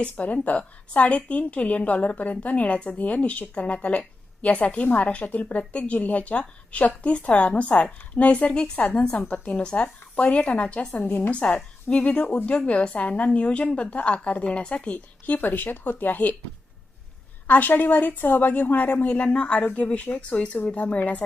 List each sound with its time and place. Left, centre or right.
0.0 s a woman's voice: left
17.4 s a woman's voice: left